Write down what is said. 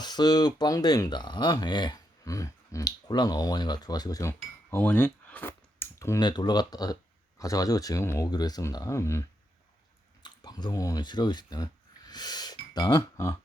빵대입니다. 예. 콜라는 어머니가 좋아하시고 지금 어머니 동네 놀러 갔다 가셔가지고 지금 오기로 했습니다. 방송은 싫어하시기 때문에 일단.